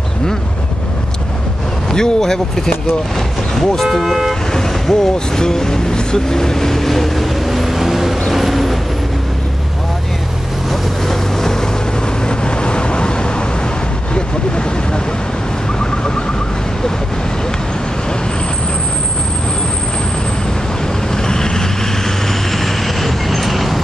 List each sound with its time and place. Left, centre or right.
1.9 s speech: centre
4.0 s speech: centre
4.6 s speech: centre
8.3 s vehicle: centre
10.7 s vehicle: centre
12.3 s vehicle: left
21.1 s vehicle: left
22.6 s vehicle: centre